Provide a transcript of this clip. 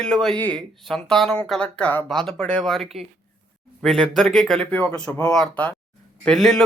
అయ్యి సంతానం కలక్క బాధపడేవారికి వీళ్ళిద్దరికీ కలిపి ఒక శుభవార్త. పెళ్ళిళ్ళు.